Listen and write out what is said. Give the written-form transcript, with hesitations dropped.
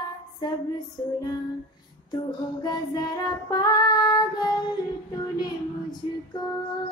सब सुना, तू होगा जरा पागल, तूने मुझको।